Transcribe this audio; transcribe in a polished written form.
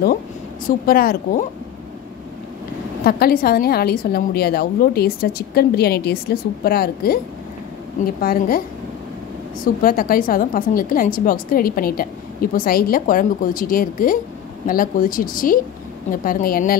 சூப்பராக இருக்கும். தக்காளி சாதனே யாராலையும் சொல்ல முடியாது, அவ்வளோ டேஸ்ட்டாக சிக்கன் பிரியாணி டேஸ்ட்டில் சூப்பராக இருக்குது. இங்கே பாருங்கள், சூப்பராக தக்காளி சாதம் பசங்களுக்கு லஞ்ச் பாக்ஸ்க்கு ரெடி பண்ணிட்டேன். இப்போ சைடில் குழம்பு கொதிச்சிட்டே இருக்குது, நல்லா கொதிச்சிடுச்சு. இங்கே பாருங்கள், எண்ணெய்.